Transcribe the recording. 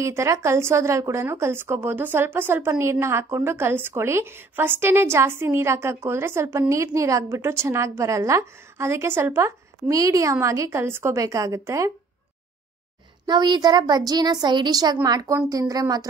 ಈ ಥರ ಕಲಸೋದ್ರಲ್ಲಿ ಕೂಡ ಕಲಿಸ್ಕೋಬೋದು. ಸ್ವಲ್ಪ ಸ್ವಲ್ಪ ನೀರನ್ನ ಹಾಕ್ಕೊಂಡು ಕಲಿಸ್ಕೊಳ್ಳಿ. ಫಸ್ಟೇನೆ ಜಾಸ್ತಿ ನೀರು ಹಾಕಕ್ಕೆ ಹೋದರೆ ಸ್ವಲ್ಪ ನೀರು ನೀರು ಹಾಕ್ಬಿಟ್ಟು ಚೆನ್ನಾಗಿ ಬರಲ್ಲ. ಅದಕ್ಕೆ ಸ್ವಲ್ಪ ಮೀಡಿಯಮ್ ಆಗಿ ಕಲಿಸ್ಕೋಬೇಕಾಗುತ್ತೆ. ನಾವು ಈ ಥರ ಬಜ್ಜಿನ ಸೈಡ್ ಡಿಶ್ ಆಗಿ ಮಾಡ್ಕೊಂಡು ತಿಂದರೆ ಮಾತ್ರ.